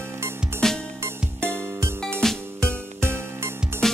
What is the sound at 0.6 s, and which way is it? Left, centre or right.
Music, centre.